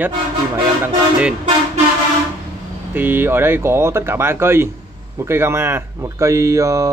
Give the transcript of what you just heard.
Nhất khi mà em đăng tải lên. Thì ở đây có tất cả ba cây, một cây gamma, một cây.